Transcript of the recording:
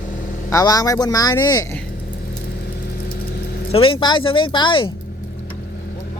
เอาวางไว้บนไม้นี่ สวิงไป สวิงไป